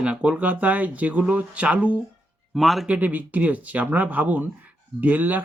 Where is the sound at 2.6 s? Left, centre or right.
Centre.